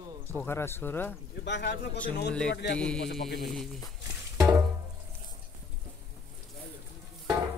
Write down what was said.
Pokhara 16 चुम्लेटी।